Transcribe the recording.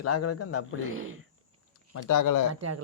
சிலாக்களுக்கு அந்த அப்படி மற்றாக்களை.